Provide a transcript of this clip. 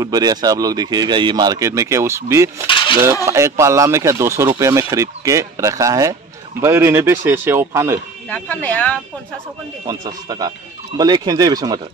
बहुत बढ़िया से आप लोग देखिएगा, ये मार्केट में क्या उस भी एक पाल्ला में क्या 200 रुपया में खरीद के रखा है। ओमफ्राय ओरैनो बेसेसेयाव फानो? दा फाननाया 50आव फानदों। 50 थाखा। होमबालाय एखेयानो जायो बेसेबां माथो?